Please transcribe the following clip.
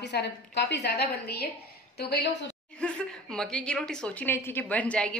काफ़ी ज़्यादा बन गई है। तो कई लोग मक्के की रोटी सोची नहीं थी कि बन जाएगी।